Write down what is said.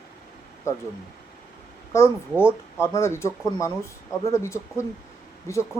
তার জন্য। কারণ ভোট, আপনারা বিচক্ষণ মানুষ, আপনারা বিচক্ষণ বিচক্ষণ।